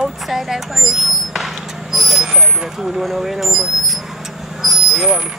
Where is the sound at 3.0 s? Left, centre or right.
Centre.